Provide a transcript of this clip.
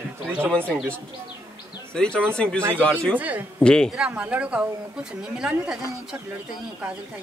श्री चमन सिंह बिष्ट। श्री चमन सिंह बिष्ट जी गाड़। जी। जरा लड़का कुछ नहीं मिला नहीं था, जन छोटे लड़के काजल था।